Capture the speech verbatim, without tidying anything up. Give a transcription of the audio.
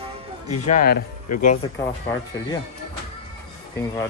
E já era. Eu gosto daquela parte ali, ó. Tem vários.